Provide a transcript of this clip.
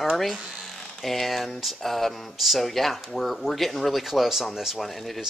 Army. And so yeah, we're getting really close on this one, and it is